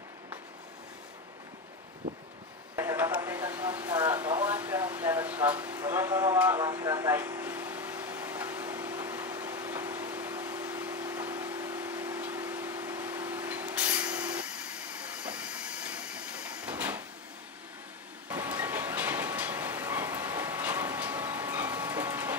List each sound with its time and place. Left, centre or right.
2.7 s a sound: centre
15.2 s train: centre
18.3 s vehicle: centre